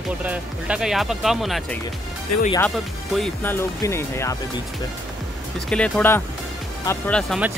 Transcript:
बोल रहा है उल्टा का यहाँ पर कम होना चाहिए। देखो यहाँ पर कोई इतना लोग भी नहीं है यहाँ पे बीच पे, इसके लिए थोड़ा आप थोड़ा समझ।